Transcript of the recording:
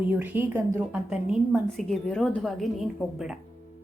ಇವ್ರು ಹೀಗಂದರು ಅಂತ ನಿನ್ನ ಮನಸ್ಸಿಗೆ ವಿರೋಧವಾಗಿ ನೀನು ಹೋಗಬೇಡ.